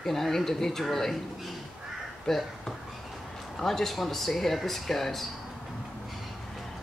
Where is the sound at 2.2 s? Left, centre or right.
Centre.